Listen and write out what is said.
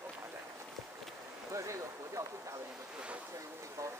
发展。所以这个佛教最大的一个特色，兼容并包。